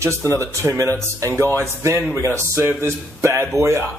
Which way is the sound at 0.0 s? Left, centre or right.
Right.